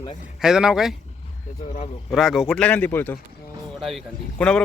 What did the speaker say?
ह्याचं नाव काय? त्याचं राघव. राघव. कुठल्या गांधी पळतो? डावी खांदी. कुणाबरोबर?